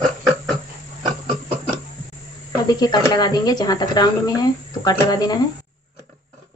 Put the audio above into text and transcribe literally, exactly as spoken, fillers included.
अब देखिए कट लगा देंगे, जहाँ तक राउंड में है तो कट लगा देना है।